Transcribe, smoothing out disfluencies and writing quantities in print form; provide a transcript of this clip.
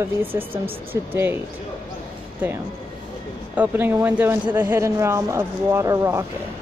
Of these systems to date. Damn. Opening a window into the hidden realm of Waterrocket.